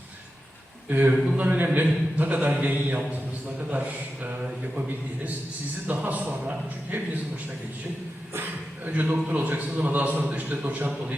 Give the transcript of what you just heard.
Bunlar önemli. Ne kadar yayın yaptığınız, ne kadar yapabildiğiniz sizi daha sonra, çünkü hepinizin başına gelecek. Önce doktor olacaksınız ama daha sonra da işte doçent.